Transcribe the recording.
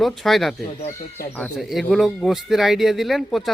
6 দাঁতে। আচ্ছা, এগুলো গোস্তের আইডিয়া দিলেন।